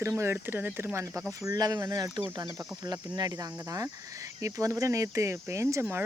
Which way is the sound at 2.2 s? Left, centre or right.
Right.